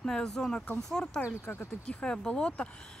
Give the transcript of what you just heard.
Зона комфорта, или как это, тихое болото.